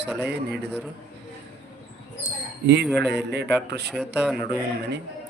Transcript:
ಸಲಹೆ ನೀಡಿದರು. ಈ ವೇಳೆಯಲ್ಲಿ ಡಾಕ್ಟರ್ ಶ್ವೇತಾ ನಡುವಿನಮನಿ.